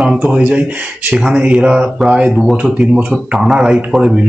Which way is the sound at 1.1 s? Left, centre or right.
Centre.